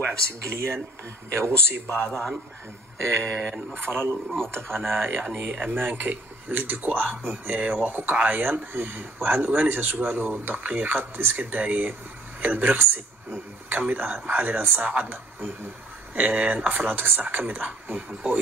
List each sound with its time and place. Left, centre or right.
0.4 s speech: right
3.3 s speech: right
3.7 s speech: right